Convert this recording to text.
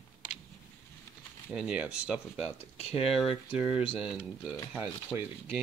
And you have stuff about the characters and how to play the game.